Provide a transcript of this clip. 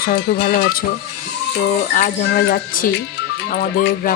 সবাই খুব ভালো আছো। তো আজ আমরা যাচ্ছি আমাদের গ্রাম।